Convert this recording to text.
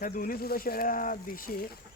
ह्या दोन्ही सुद्धा शेळ्या देशी.